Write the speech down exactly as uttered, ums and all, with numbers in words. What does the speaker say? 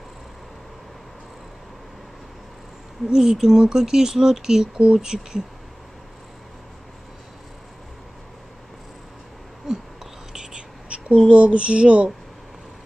Боже ты мой, какие сладкие котики. Гладить. Аж кулак сжал.